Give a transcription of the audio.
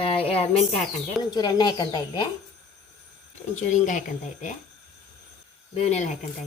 ಮೆಂತ್ಯ ಹಾಕೊಂಡೆ, ಒಂಚೂರು ಎಣ್ಣೆ ಹಾಕಂತ ಇದ್ದೆ, ಒಂಚೂರು ಹಿಂಗೆ ಹಾಕಂತ ಇದ್ದೆ, ಬೇವಿನೆಲ್ಲ ಹಾಕಂತ.